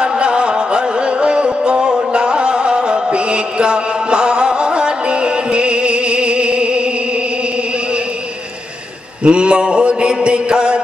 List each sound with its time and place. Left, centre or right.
0.0 s music: right
9.2 s mantra: right